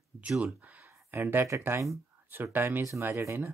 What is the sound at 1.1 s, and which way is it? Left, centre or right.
Speech, right.